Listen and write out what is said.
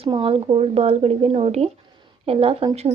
Small gold ಬಾಲ್ಗಳಿವೆ ನೋಡಿ. ಎಲ್ಲ function.